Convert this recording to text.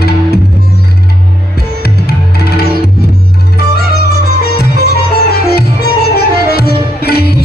(no speech)